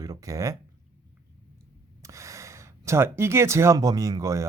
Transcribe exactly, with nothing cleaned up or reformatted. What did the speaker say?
이렇게. 자, 이게 제한 범위인 거예요.